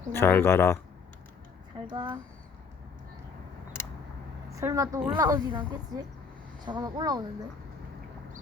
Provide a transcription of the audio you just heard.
잘 가라. 잘 가. 설마 또 올라오진 않겠지? 잠깐만, 올라오는데?